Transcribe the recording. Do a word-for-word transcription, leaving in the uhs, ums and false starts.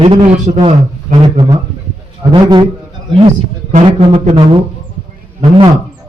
ಐದನೇ ವರ್ಷದ ಕಾರ್ಯಕ್ರಮ. ಹಾಗಾಗಿ ಈ ಸ್- ಕಾರ್ಯಕ್ರಮಕ್ಕೆ ನಾವು ನಮ್ಮ.